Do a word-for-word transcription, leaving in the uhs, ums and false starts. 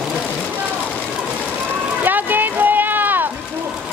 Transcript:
여기 해줘요.